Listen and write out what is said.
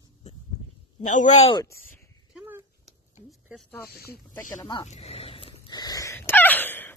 No roads. Come on. He's pissed off that people picking him up.